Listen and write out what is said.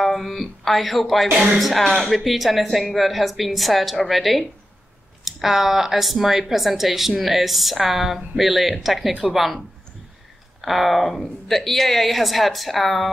I hope I won't repeat anything that has been said already, as my presentation is really a technical one. The EAA has had